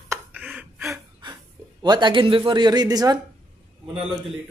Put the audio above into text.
What again before you read this one? Manalo Jolito.